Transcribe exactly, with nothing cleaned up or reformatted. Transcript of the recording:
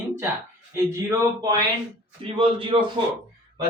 চার, এই zero point triple zero four বা।